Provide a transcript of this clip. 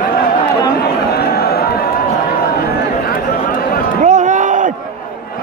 Rohit.